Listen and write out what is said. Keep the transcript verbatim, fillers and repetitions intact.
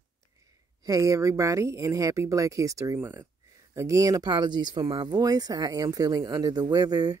Hey everybody, and happy Black History Month. Again, apologies for my voice. I am feeling under the weather.